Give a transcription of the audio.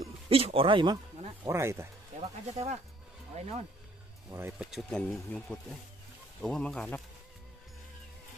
Ih, orai, Mang. Mana? Orai teh. Tewak aja tewak. Orai naon? Orai pecut ngan nyumput eh. Eueuh, Mang, ka handap.